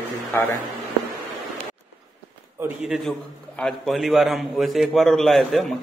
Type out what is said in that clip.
खा रहे हैं। और ये जो आज पहली बार हम वैसे एक बार और लाए थे।